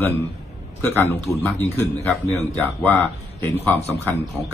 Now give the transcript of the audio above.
งินเพื่อการลงทุนมากยิ่งขึ้นนะครับ เนื่องจากว่าเห็นความสำคัญของ